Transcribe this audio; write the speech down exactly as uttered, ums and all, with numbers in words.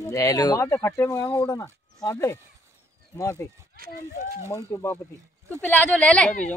ले लो। माते खट्टे में आऊंगा उड़ना आते माते मन के बापती। तू प्लाजो ले ले।